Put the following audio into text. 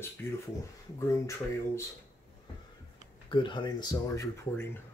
It's beautiful groomed trails, good hunting, the seller's reporting.